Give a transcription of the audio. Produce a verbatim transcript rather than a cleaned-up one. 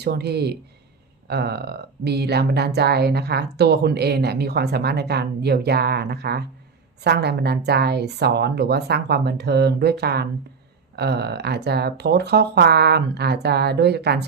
ช่วงที่ มีแรงบันดาลใจนะคะ ตัวคุณเองเนี่ยมีความสามารถในการเยียวยานะคะ สร้างแรงบันดาลใจสอนหรือว่าสร้างความบันเทิงด้วยการ เอ่ออาจจะโพสต์ข้อความอาจจะด้วยการ